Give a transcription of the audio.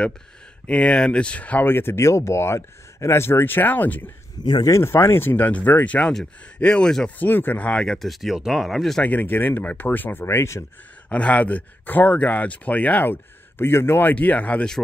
And it's how I get the deal bought, and that's very challenging. You know, getting the financing done is very challenging. It was a fluke on how I got this deal done. I'm just not going to get into my personal information on how the car gods play out, but you have no idea on how this